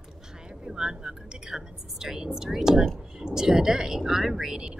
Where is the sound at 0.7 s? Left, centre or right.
Centre.